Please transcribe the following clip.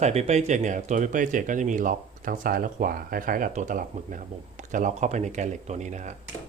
ใส่ paper eject เนี่ยตัว paper eject ก็จะมีล็อกทั้งซ้ายและขวาคล้ายๆกับตัวตลับหมึกนะครับผมจะล็อกเข้าไปในแกนเหล็กตัวนี้นะฮะ